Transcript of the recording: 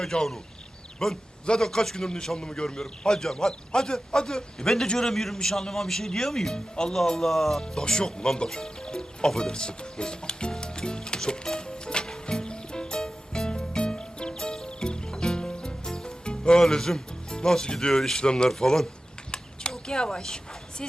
Canım. Ben zaten kaç gündür nişanlımı görmüyorum. Hadi canım hadi hadi hadi. E ben de göremiyorum nişanlıma bir şey diyemiyorum. Allah Allah. Taş yok mu lan taş? Affedersin. Neyse. Ha Lizim, nasıl gidiyor işlemler falan? Çok yavaş. Siz